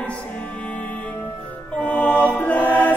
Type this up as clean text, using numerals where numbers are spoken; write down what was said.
Sing of